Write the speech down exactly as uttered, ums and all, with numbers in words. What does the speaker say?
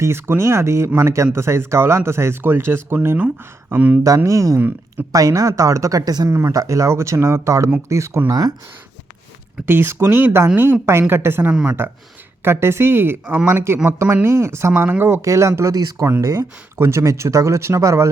తీసుకుని అది మనకి ఎంత సైజు కావాలో అంత సైజు కొలిచేసుకుని నేను దాన్ని పైన తాడుతో కట్టేసాను అనమాట. ఇలా ఒక చిన్న తాడు ముక్క తీసుకున్నా, తీసుకుని దాన్ని పైన కట్టేసాను అనమాట. కట్టేసి మనకి మొత్తం అన్నీ సమానంగా ఒకే లెంత్లో తీసుకోండి, కొంచెం హెచ్చు తగ్గులు వచ్చినా పర్వాలేదు.